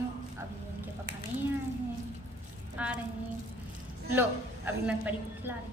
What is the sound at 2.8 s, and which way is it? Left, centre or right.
Speech, centre.